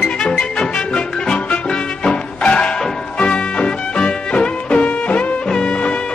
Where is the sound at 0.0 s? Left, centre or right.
Centre.